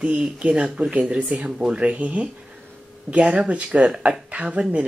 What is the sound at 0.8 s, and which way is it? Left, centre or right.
Speech, right.